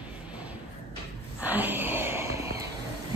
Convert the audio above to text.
Ai.